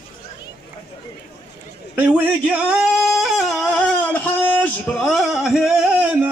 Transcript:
Iwi ya Lḥaj Brahim.